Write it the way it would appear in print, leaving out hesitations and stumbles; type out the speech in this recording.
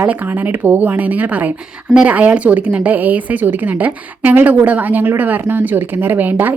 കാണാനായിട്ട് പോകുവാണ് എന്നിങ്ങനെ പറയും. അന്നേരം അയാൾ ചോദിക്കുന്നുണ്ട്, ASI ചോദിക്കുന്നുണ്ട്, ഞങ്ങളുടെ കൂടെ വരണമെന്ന് ചോദിക്കും. അന്നേരം വേണ്ട,